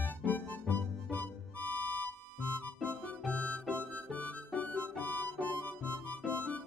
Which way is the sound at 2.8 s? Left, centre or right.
Left.